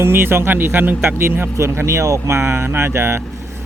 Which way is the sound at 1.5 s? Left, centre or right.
Right.